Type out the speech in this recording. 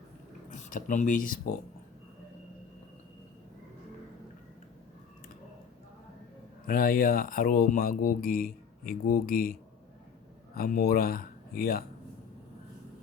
Tatlong beses po. Raya, Aroma, Gogi, Igugi, Amora, Ya.